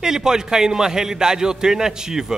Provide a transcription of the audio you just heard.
Ele pode cair numa realidade alternativa.